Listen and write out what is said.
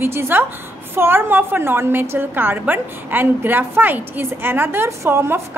Which is a form of a non-metal carbon, and graphite is another form of